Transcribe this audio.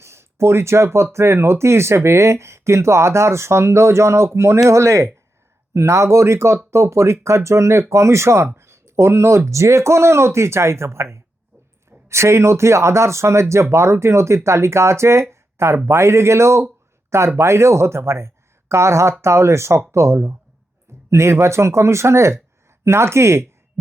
পরিচয়পত্রের নথি হিসেবে, কিন্তু আধার সন্দেহজনক মনে হলে নাগরিকত্ব পরীক্ষার জন্য কমিশন অন্য যে কোনো নথি চাইতে পারে। সেই নথি আধার সমেত যে 12টি নথির তালিকা আছে তার বাইরে গেলেও, তার বাইরেও হতে পারে। কার হাত তাহলে শক্ত হলো? নির্বাচন কমিশনের নাকি?